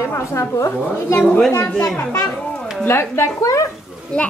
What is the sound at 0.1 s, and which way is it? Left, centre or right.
A woman's voice, left.